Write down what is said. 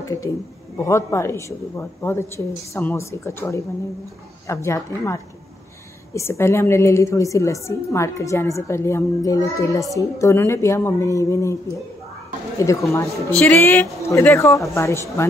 Marketing बहुत बारिश हो गई, बहुत बहुत अच्छे समोसे कचौड़ी बने हुए। अब जाते हैं मार्केट। इससे पहले हमने ले ली थोड़ी सी लस्सी। मार्केट जाने से पहले हम ले लेते लस्सी, तो उन्होंने पिया, मम्मी ने ये भी नहीं पिया। ये देखो मार्केटिंग श्री, ये देखो। अब बारिश बंद।